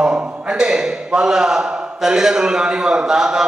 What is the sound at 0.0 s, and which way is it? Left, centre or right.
A man's voice, centre.